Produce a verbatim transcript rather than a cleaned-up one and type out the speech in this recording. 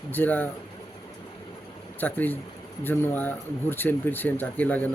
যারা চাকরির জন্য ঘুরছেন ফিরছেন, চাকরি লাগে না।